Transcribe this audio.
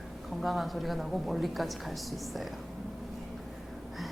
건강한 소리가 나고 멀리까지 갈 수 있어요.